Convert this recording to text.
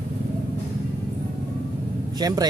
Siyempre,